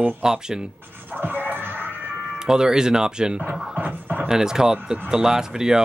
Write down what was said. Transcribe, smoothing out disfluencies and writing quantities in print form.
option. Well, there is an option, and it's called the last video.